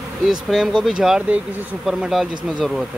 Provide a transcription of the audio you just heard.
इस फ्रेम को भी झाड़ दे, किसी सुपर में डाल जिसमें ज़रूरत है।